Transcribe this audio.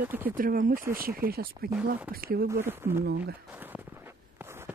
Все-таки здравомыслящих, я сейчас поняла, после выборов много.